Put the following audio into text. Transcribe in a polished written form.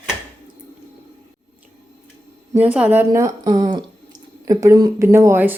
ഞാൻ സാധാരണ എപ്പോഴും പിന്നെ വോയിസ്.